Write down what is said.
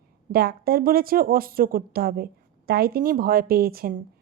Doctor বলেছে অস্ত্র করতে হবে, তাই তিনি ভয় পেয়েছেন।